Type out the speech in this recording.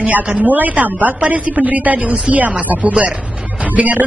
Akan mulai tampak pada si penderita di usia masa puber. Dengan